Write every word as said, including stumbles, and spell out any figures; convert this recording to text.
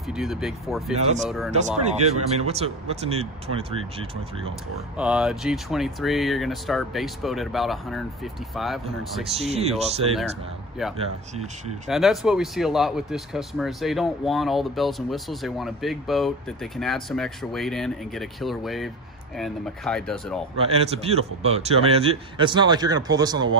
If you do the big four fifty No, that's, that's motor and a lot of pretty good. I mean, what's a what's a new twenty-three G twenty-three going for? Uh, G twenty-three, you're gonna start base boat at about a hundred fifty-five, a hundred sixty, and go up from there. Man. Yeah. Yeah, huge, huge. And that's what we see a lot with this customer is they don't want all the bells and whistles. They want a big boat that they can add some extra weight in and get a killer wave, and the Makai does it all. Right, and it's a beautiful boat too. I mean, it's not like you're gonna pull this on the water.